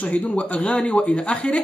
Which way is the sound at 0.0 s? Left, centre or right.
Left.